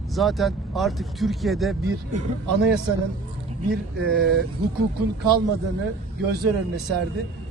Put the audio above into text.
Zaten artık Türkiye'de bir anayasanın, bir hukukun kalmadığını gözler önüne serdi.